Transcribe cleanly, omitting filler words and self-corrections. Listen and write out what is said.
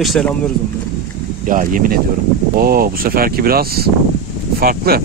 Selamlıyoruz onları. Ya yemin ediyorum. Oo, bu seferki biraz farklı.